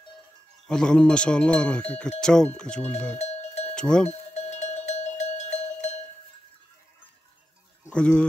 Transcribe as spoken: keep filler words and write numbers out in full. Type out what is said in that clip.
هاد الغنم ما شاء الله راه كتاوم، كتولد توأم. وكادو.